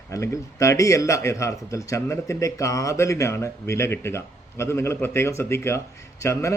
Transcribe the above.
അല്ലെങ്കിൽ തടിയല്ല, യഥാർത്ഥത്തിൽ ചന്ദനത്തിന്റെ കാതലിനാണ് വില കിട്ടുക. അത് നിങ്ങൾ പ്രത്യേകം ശ്രദ്ധിക്കുക. ചന്ദനം.